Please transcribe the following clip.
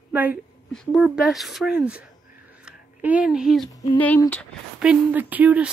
Like, we're best friends. And he's been the cutest.